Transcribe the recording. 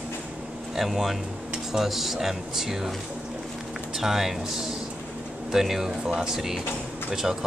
M1 plus M2 times the new velocity, which I'll call